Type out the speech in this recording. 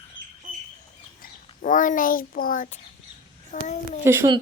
One nice bot.